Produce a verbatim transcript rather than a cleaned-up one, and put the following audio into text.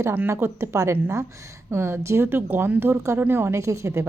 রান্না করতে পারেন না, যেহেতু গন্ধর কারণে অনেকে খেতে।